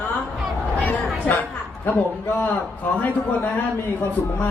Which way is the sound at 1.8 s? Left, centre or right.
Left.